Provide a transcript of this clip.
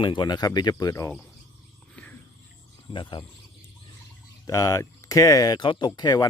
หนึ่งก่อนนะครับเดี๋ยวจะเปิดออก นะครับ แค่เขาตกแค่วัน